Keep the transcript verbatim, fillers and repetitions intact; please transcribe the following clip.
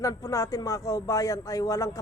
Po natin, mga kababayan, ay walang.